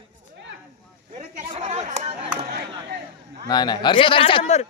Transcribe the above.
नाही नाही, हर्षद, हर्षद.